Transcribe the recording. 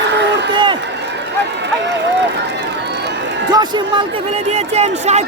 মুহূর্তে জসিম মালকে ফেলে দিয়েছেন।